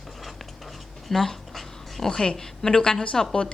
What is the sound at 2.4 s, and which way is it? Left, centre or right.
Speech, left.